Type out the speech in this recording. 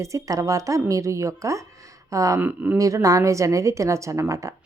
తర్వాత మీరు ఈ యొక్క మీరు నాన్ వెజ్ అనేది తినొచ్చు అన్నమాట.